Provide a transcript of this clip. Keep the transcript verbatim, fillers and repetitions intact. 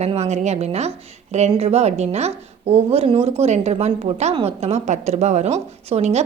கடன் வாங்குறீங்க அப்படின்னா ரெண்டு ரூபா வட்டின்னா ஒவ்வொரு நூறுக்கும் ரெண்டு ரூபான்னு போட்டால் மொத்தமாக பத்து ரூபா வரும். ஸோ நீங்கள்.